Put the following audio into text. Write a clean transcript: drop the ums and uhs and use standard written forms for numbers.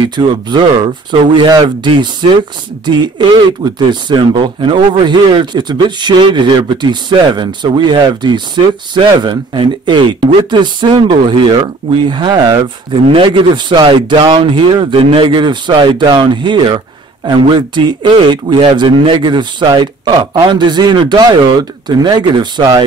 To observe. So we have D6, D8 with this symbol, and over here it's a bit shaded here, but D7. So we have D6, 7, and 8. With this symbol here, we have the negative side down here, the negative side down here, and with D8 we have the negative side up. On the Zener diode, the negative side